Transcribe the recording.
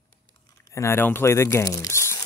And I don't play the games.